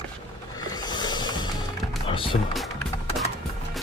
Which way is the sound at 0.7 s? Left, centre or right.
Centre.